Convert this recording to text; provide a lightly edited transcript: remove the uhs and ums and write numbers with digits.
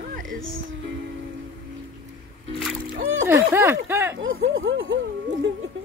Nice.